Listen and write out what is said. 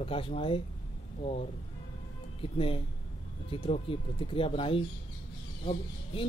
प्रकाश में आए और कितने चित्रों की प्रतिक्रिया बनाई। अब इन।